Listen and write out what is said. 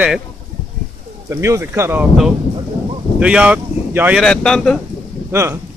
The music cut off though. Do y'all hear that thunder? Huh?